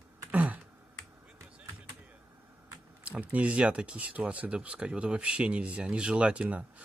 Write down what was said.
Вот нельзя такие ситуации допускать. Вот вообще нельзя, нежелательно.